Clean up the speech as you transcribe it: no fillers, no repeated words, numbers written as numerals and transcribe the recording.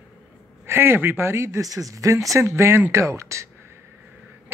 Hey everybody, this is Vincent Van Goat.